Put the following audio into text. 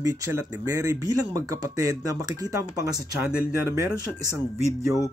Mitchell at ni Mary bilang magkapatid na makikita mo pa nga sa channel niya na meron siyang isang video.